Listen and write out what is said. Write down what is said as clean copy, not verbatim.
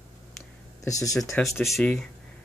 This is a test to see